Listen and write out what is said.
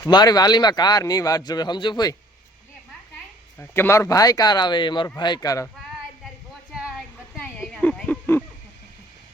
મારી વાલીમાં કાર ની વાત જોવે, સમજો ભાઈ, કે મારો ભાઈ કાર આવે, મારો ભાઈ કાર આવે. ભાઈ, તારી બોચાઈ બધા આવ્યા ભાઈ.